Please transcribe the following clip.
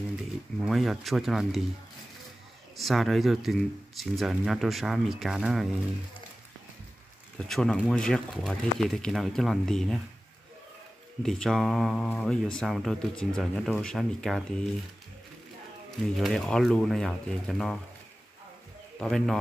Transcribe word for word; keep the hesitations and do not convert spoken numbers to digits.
Thì muốn giờ chua cho làm gì xa đấy rồi từ sinh giờ nhau đâu xa mì cá nó cho chua nó mua rét khổ thế thì thế kia nó cho làm gì nữa để cho ấy giờ sao đâu từ chín giờ nhau đâu xa mì cá thì mình vô đây ó lu này giờ thì cho nó tao bên nó.